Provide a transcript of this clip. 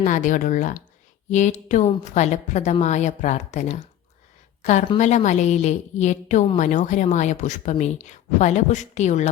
നാഥയോടുള്ള ഏറ്റവും ഫലപ്രദമായ പ്രാർത്ഥന. കർമ്മലമലയിലെ ഏറ്റവും മനോഹരമായ പുഷ്പമേ, ഫലപുഷ്ടിയുള്ള